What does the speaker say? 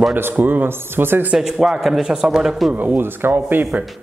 Bordas curvas. Se você quiser, tipo, ah, quero deixar só a borda curva, usa. Se quer wallpaper,